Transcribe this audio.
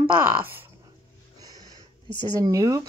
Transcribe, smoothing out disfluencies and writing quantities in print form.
Off. This is a new